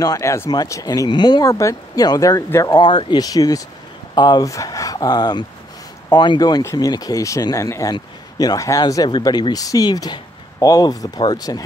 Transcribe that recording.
Not as much anymore, but you know, there are issues of ongoing communication and you know, has everybody received all of the parts and